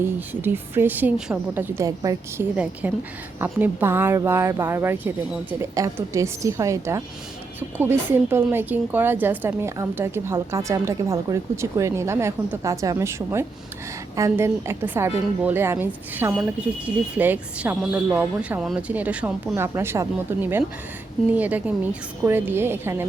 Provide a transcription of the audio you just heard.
এই রিফ্রেশিং শরবতটা যদি একবার খেয়ে দেখেন, আপনি বারবার বারবার খেতে মন চাইবে, এত টেস্টি হয় এটা। সো খুবই সিম্পল মেকিং করা। জাস্ট আমি কাঁচা আমটাকে ভালো করে কুচি করে নিলাম, এখন তো কাঁচা আমের সময়। অ্যান্ড then একটা সার্ভিং বলে আমি সামান্য কিছু চিলি ফ্লেক্স, সামান্য লবণ, সামান্য চিনি, এটা সম্পূর্ণ আপনার স্বাদ মতো নেবেন, নিয়ে এটাকে মিক্স করে দিয়ে এখানে।